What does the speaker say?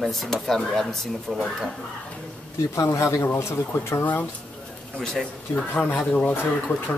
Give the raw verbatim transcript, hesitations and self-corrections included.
And see my family. I haven't seen them for a long time. Do you plan on having a relatively quick turnaround? What do you say? Do you plan on having a relatively quick turnaround?